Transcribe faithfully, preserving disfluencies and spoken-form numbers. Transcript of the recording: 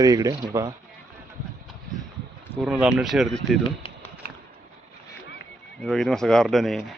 इकडे हे पहा, पूर्ण जामनेर शहर दिसते इथून. हे बघा, इथे मस्त गार्डन आहे.